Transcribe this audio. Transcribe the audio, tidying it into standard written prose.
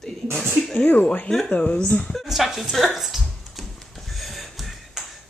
Ew, I hate those. Stretches first.